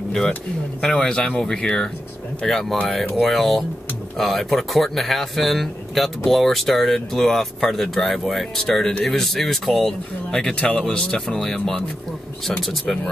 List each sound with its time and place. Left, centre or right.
0.7 s speech: centre
8.5 s speech: centre